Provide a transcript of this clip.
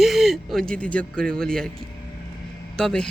যদি যোগ করে বলি আর কি। তবে।